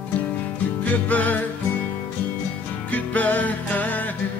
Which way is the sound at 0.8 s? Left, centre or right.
Left.